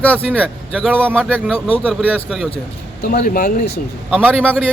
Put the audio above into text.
સરકારશ્રીને જગાડવા માટે એક નવતર પ્રયાસ કર્યો છે. તમારી માંગણી શું છે? અમારી માંગણી.